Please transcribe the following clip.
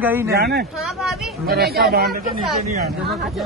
गई नहीं। हाँ भाभी, मैं रास्ता बांध देता, नीचे नहीं आना।